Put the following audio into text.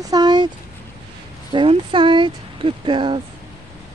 Side. Stay on side. Good girls.